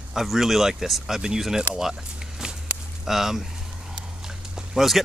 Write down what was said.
I really like this. I've been using it a lot. When I was getting